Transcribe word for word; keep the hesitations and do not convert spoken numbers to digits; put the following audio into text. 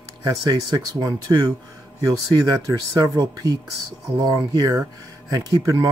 S A six one two, you'll see that there's several peaks along here, and keep in mind